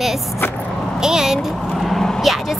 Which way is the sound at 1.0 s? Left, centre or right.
Centre.